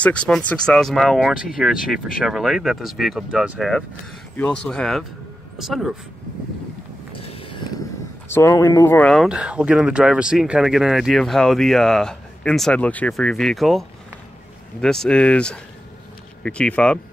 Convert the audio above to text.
6-month, 6,000 mile warranty here at Schafer Chevrolet that this vehicle does have. You also have a sunroof. So why don't we move around? We'll get in the driver's seat and kind of get an idea of how the inside looks here for your vehicle. This is your key fob.